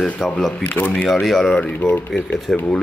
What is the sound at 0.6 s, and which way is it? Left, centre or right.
Speech, centre.